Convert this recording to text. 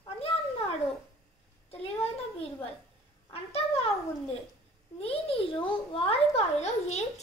అని అన్నాడు. తెలివైన బీర్బల్, అంతా బాగుంది, నీ నీరు వారి బావిలో ఏం